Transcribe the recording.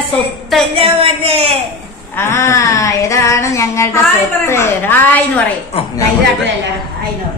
സ്വത്ത്. ആ, ഇതാണ് ഞങ്ങളുടെ സ്വത്ത്. ഹായ് എന്ന് പറയും. കൈകാട്ടലല്ല, ഹായ് എന്ന് പറയും.